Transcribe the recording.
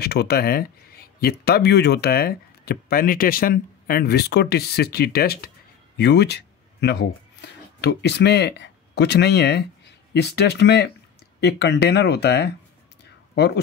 होता है ये तब यूज होता है जब penetration and viscosity test use न हो। तो इसमें कुछ नहीं है, इस टेस्ट में एक कंटेनर होता है और।